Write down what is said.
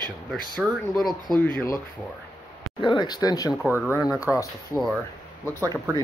There's certain little clues you look for. We got an extension cord running across the floor. Looks like a pretty